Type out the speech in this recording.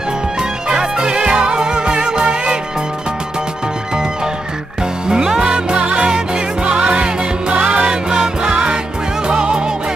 That's the only way. My mind is mine, and my mind will always.